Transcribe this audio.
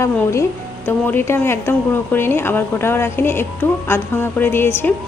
মৌরি। তো মৌরিটা আমি একদম গুঁড়ো করিনি, আবার গোটাও রাখিনি, একটু আধ ভাঙা করে দিয়েছি।